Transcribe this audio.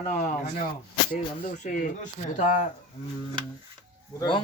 সেই গন্ধপুষ্পে ভূতা।